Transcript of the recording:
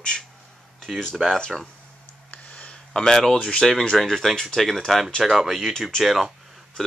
To use the bathroom. I'm Matt Olds, your Savings Ranger. Thanks for taking the time to check out my YouTube channel. For the